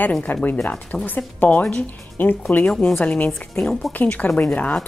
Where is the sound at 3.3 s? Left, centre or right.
Centre.